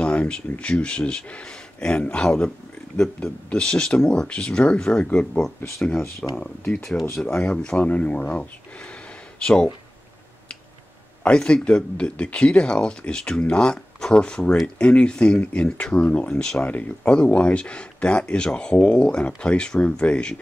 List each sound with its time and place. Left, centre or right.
0.0 s speech: left
6.8 s speech: centre
7.4 s speech: centre
9.4 s speech: centre
11.2 s speech: left
16.3 s speech: centre